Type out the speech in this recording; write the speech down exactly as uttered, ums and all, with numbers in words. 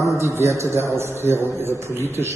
Die Werte der Aufklärung ihre politische.